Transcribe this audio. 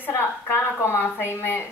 Ήξερα καν ακόμα αν θα είμαι.